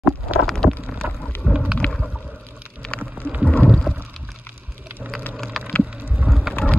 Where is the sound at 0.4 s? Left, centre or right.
Centre.